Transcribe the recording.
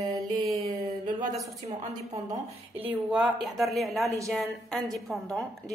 La loi d'assortiment indépendant اللي هو يهضر لي على les gènes indépendants.